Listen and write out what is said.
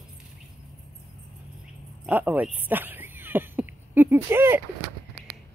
Uh-oh, it's stuck. Get it!